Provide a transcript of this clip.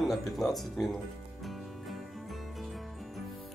На 15 минут.